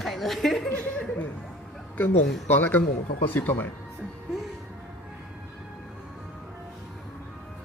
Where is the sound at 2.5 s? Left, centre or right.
Left.